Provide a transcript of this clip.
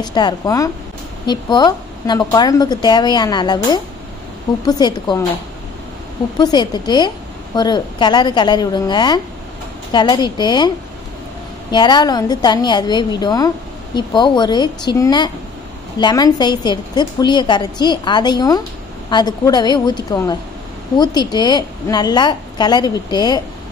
டேஸ்ட்டாக இருக்கும். இப்போது நம்ம குழம்புக்கு தேவையான அளவு உப்பு சேர்த்துக்கோங்க. உப்பு சேர்த்துட்டு ஒரு கிளறு கிளறி விடுங்க. கிளறிட்டு இறாவில் வந்து தண்ணி அதுவே விடும். இப்போது ஒரு சின்ன லெமன் சைஸ் எடுத்து புளியை கரைச்சி அதையும் அது கூடவே ஊற்றிக்கோங்க. ஊற்றிட்டு நல்லா கிளறி விட்டு.